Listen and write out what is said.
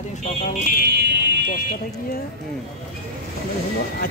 সকাল 10টা থেকে আপনার হলো।